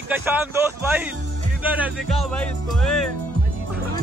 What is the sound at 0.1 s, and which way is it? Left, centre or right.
Speech, centre.